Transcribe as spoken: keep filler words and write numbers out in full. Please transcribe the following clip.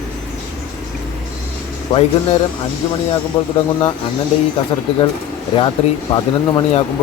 വൈകുന്നേരം അഞ്ച് മണിയാകുമ്പോൾ തുടങ്ങുന്ന അണ്ണന്റെ ഈ കസരത്തുകൾ രാത്രി പതിനൊന്ന് മണിയാകുമ്പോൾ.